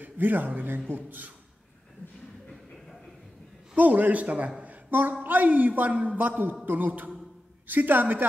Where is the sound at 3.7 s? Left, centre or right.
Right.